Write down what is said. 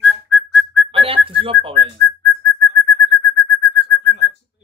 Mari adus yo apa ora?